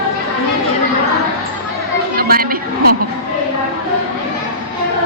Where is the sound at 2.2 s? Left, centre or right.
Right.